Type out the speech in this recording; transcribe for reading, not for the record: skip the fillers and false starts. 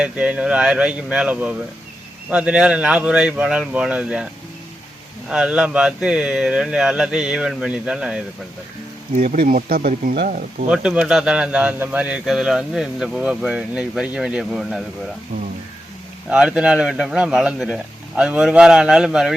1500 1000 ரூபாய்க்கு மேலே போகும். மற்ற நேரம் 40 ரூபாய்க்கு போனாலும் போனது தான். அதெல்லாம் பார்த்து ரெண்டு எல்லாத்தையும் ஈவன் பண்ணி தான் நான் இது பண்ணுறேன். இது எப்படி மொட்டா பறிப்பீங்களா பூ? மொட்டு மொட்டா தானே. அந்த மாதிரி இருக்கிறதுல வந்து இந்த பூவை இப்போ இன்னைக்கு பறிக்க வேண்டிய பூ ஒன்று அது பூரா. அடுத்த நாள் விட்டோம்னா மலர்ந்துடும். அது ஒரு வாரம் ஆனாலும் மறுபடியும்.